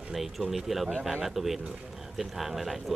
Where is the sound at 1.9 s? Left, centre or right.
Centre.